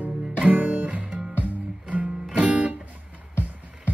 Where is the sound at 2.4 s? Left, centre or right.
Right.